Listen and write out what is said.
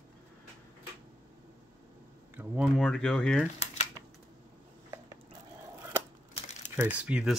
Got one more to go here. Try to speed this